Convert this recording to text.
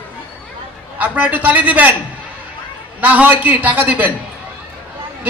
আপনারা একটু তালি দিবেন, না হয় কি টাকা দিবেন।